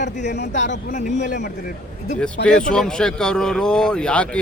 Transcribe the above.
ಆಡ್ತಿದೆ ಅನ್ನುವಂಥ ಆರೋಪವನ್ನು ನಿಮ್ಮ ಮೇಲೆ ಮಾಡ್ತಾರೆ. ಇದು ಎಸ್.ಟಿ. ಸೋಮಶೇಖರ್ ಅವರು ಯಾಕೆ?